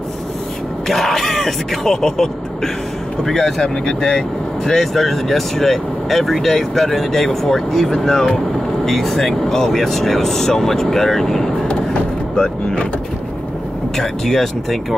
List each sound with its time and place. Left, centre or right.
0.8 s speech: centre; by 4.2 s left
4.6 s speech: centre
11.6 s vehicle: left
13.9 s speech: centre